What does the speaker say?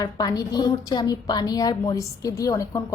আর পানি দিয়ে হচ্ছে আমি পানি আর মরিচকে দিয়ে অনেকক্ষণ।